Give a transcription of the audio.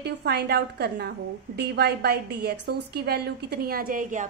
Find out करना हो dy by dx, तो उसकी वैल्यू कितनी आ जाएगी?